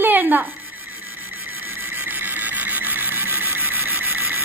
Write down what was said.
ചെയ്യണ്ട.